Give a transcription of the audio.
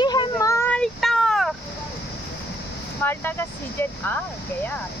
ये है माल्टा, माल्टा का सीजन आ गया।